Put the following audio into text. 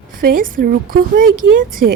Face রুক্ষ হয়ে গিয়েছে।